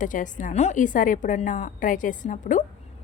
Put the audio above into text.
చేస్తున్నాను. ఈసారి ఎప్పుడన్నా ట్రై చేసినప్పుడు.